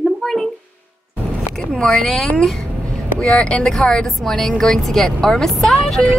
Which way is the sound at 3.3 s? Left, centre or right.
Left.